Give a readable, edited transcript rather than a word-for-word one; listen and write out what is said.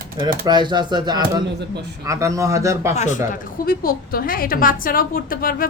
এটা প্রাইস আছে 58,500 টাকা। খুবই পোক্ত, হ্যাঁ, এটা বাচ্চারাও পড়তে পারবে।